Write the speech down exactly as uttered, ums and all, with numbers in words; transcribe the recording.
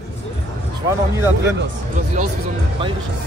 Ich war noch nie da drin. Das sieht aus wie so ein bayerisches.